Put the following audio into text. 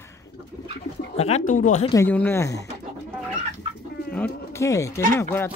Rov qab tu dua xwb tiag yus na. Ok, ces hnub kuv los.